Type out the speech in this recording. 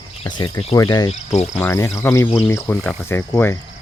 เกษตรกล้วยได้ปลูกมาเนี่ยเขาก็มีบุญมีคุณกับเกษตรกล้วย